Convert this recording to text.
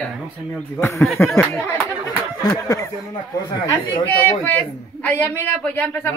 No se me olvidó. Haciendo unas cosas allí, así que pues, allá mira, pues ya empezamos.